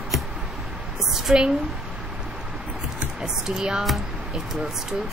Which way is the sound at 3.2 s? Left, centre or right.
Centre.